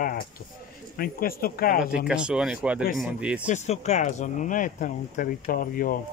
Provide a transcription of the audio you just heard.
Ma in questo caso, Guardate i cassoni qua dell'immondizia. Questo caso non è un territorio.